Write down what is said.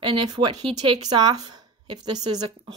And if what he takes off, if this is a